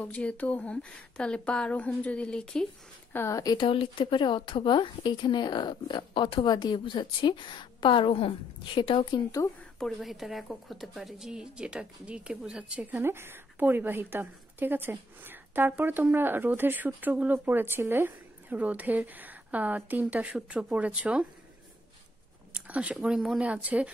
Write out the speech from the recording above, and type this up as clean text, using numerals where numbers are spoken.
যেহেতু ওহম, তাহলে পার ওহম যদি লিখি, এটাও লিখতে পারে, অথবা এইখানে অথবা দিয়ে বোঝাচ্ছি পার ওহম, সেটাও কিন্তু পরিবাহিতার একক হতে পারে। জি, যেটা জি কে বোঝাচ্ছে এখানে পরিবাহিতা, ঠিক আছে। তারপরে তোমরা রোধের সূত্রগুলো পড়েছিলে, রোধের তিনটা সূত্র পড়েছো, আশা করি মনে আছে।